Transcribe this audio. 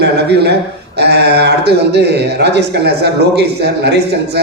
Love யூண்ணே. அடுத்து வந்து Rajesh Khanna sir, Lokesh sir, Naresh Chand sir.